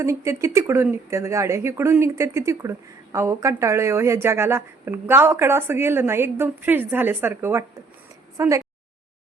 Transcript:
निघतात की तिकडून निघतात गाड्या, इकडून निघतात की तिकडून. अहो कंटाळलोय हो ह्या जगाला. पण गावाकडं असं गेलं ना, एकदम फ्रेश झाल्यासारखं वाटतं. संध्याकाळी.